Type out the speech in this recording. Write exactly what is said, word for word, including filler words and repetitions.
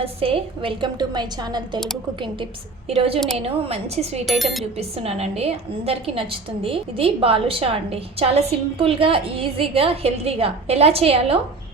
నమస్తే, welcome to my channel Telugu cooking tips. ఈరోజు నేను మంచి స్వీట్ ఐటెం చూపిస్తున్నానండి, అందరికీ నచ్చుతుంది. ఇది బాలుషా అండి. చాలా సింపుల్గా, ఈజీగా, హెల్తీగా ఎలా చేయాలో.